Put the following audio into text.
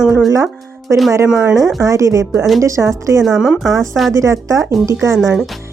ഗുണങ്ങളുള്ള ഒരു മരമാണ് ആര്യവേപ്പ്. അതിന്റെ ശാസ്ത്രീയ നാമം ആസാദിരാക്ത ഇൻഡിക്ക എന്നാണ്.